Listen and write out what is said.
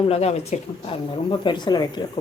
தான் வச்சுருக்கேன் பாருங்கள், ரொம்ப பெருசில் வைக்கல.